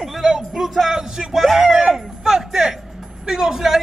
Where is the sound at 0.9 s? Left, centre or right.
Centre.